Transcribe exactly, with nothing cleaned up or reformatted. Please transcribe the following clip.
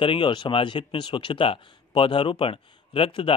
करेंगे और समाज हित में स्वच्छता, पौधारोपण, रक्तदान।